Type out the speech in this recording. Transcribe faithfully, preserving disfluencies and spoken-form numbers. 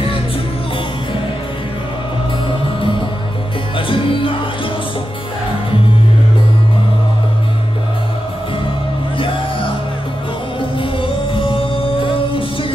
Yeah. Oh, sing.